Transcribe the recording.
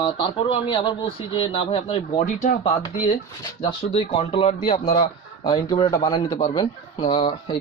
তারপরেও আমি আবার বলছি যে না ভাই, আপনার এই বডিটা বাদ দিয়ে যা শুধু এই কন্ট্রোলার দিয়ে আপনারা ইনকিউবেটরটা বানিয়ে নিতে পারবেন। এই।